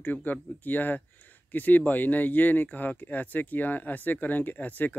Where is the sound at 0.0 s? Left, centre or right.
Left.